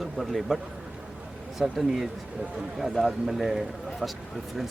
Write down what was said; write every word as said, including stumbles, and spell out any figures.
ಬರಲಿ, but certain age ತನಕ. ಅದಾದಮೇಲೆ ಫಸ್ಟ್ ಪ್ರಿಫರೆನ್ಸ್.